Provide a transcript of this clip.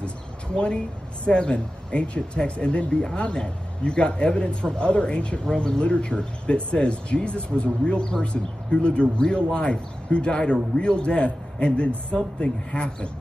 27 ancient texts. And then beyond that, you've got evidence from other ancient Roman literature that says Jesus was a real person who lived a real life, who died a real death, and then something happened.